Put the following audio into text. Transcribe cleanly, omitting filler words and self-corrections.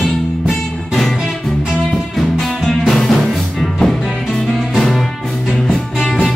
(no speech)